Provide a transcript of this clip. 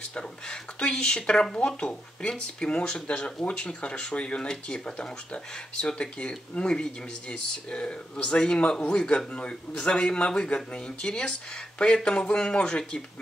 Сторон. Кто ищет работу, в принципе, может даже очень хорошо ее найти, потому что все-таки мы видим здесь взаимовыгодный интерес, поэтому вы можете